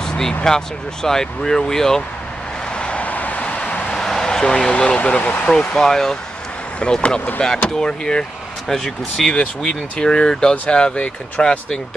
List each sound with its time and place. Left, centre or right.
0.0 s speech: centre
2.8 s vehicle: left
3.9 s speech: centre; by 5.5 s left
5.8 s speech: centre
9.3 s speech: centre